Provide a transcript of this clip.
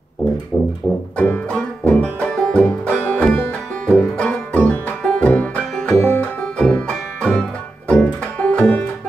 (no speech)